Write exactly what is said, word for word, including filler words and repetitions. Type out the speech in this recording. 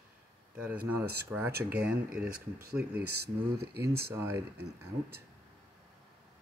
That is not a scratch. Again, it is completely smooth inside and out.